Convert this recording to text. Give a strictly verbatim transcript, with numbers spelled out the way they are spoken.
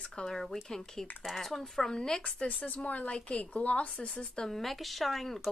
Color, we can keep that. This one from N Y X, this is more like a gloss. This is the Megashine.